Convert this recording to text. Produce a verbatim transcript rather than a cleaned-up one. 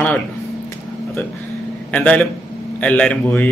കാണാമല്ലോ. അത് എന്തായാലും എല്ലാവരും പോയി.